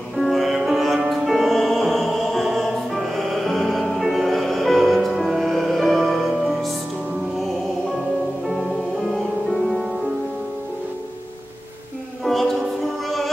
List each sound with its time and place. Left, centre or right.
0.2 s music: centre
8.5 s music: centre
12.3 s music: centre